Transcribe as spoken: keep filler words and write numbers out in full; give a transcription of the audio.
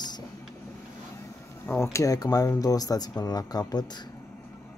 Ok, hai că mai avem două stații până la capăt.